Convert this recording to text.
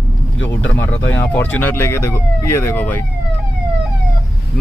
जो हुटर मार रहा था यहाँ फॉर्च्यूनर लेके, देखो ये देखो भाई।